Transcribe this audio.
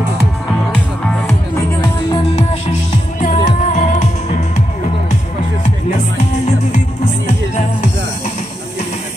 Легла на наши счета, вместо любви пустота.